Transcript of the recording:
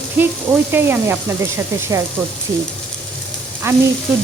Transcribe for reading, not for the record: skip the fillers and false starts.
ঠিক ওইটাই আমি আপনাদের সাথে শেয়ার করছি। আমি একটু।